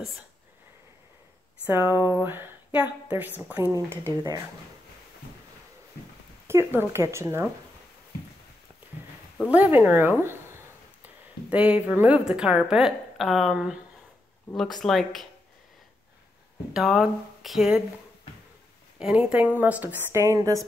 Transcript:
So yeah, there's some cleaning to do there. Cute little kitchen though. The living room, they've removed the carpet. Looks like dog, kid, anything must have stained this.